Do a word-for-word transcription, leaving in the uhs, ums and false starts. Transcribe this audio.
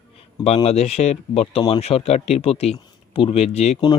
বাংলাদেশের বর্তমান সরকারটির প্রতি পূর্বের যে কোনো।